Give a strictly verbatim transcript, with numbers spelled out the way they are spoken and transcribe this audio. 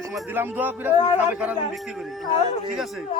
তোমার দিলাম দোয়া করে, তুমি খাবে সারাদিন বিক্রি করি, ঠিক আছে?